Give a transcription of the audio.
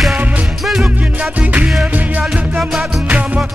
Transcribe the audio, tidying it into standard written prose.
down. Me looking at the ear, me a look a magnum.